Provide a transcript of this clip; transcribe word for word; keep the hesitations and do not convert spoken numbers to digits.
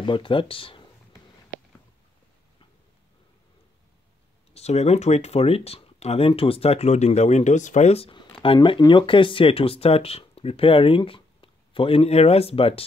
About that. So we are going to wait for it and then to start loading the Windows files. And in your case here, it will start repairing for any errors, but